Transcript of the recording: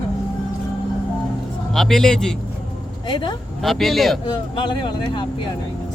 Happy അല്ലേ ചേച്ചി? ഏതാ? ഹാപ്പി അല്ലയോ? വളരെ വളരെ ഹാപ്പിയാണ്.